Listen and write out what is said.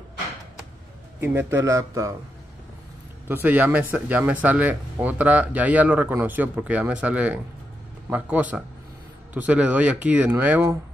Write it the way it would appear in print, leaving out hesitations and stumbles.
Y meto el adaptador. Entonces ya me sale otra, ya lo reconoció porque ya me sale más cosas. Entonces le doy aquí de nuevo.